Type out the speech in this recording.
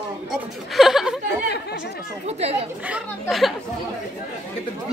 Оп. Пошел, пошел. Вот это.